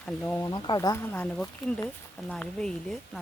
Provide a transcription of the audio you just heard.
നല്ലോണം കട നനവൊക്കെ ഉണ്ട്, എന്നാലും വെയിൽ.